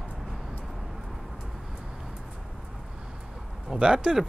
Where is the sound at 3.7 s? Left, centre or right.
Centre.